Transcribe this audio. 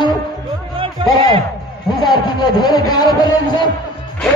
तर निजार किङलाई धेरै गाह्रो परिरहेको छ।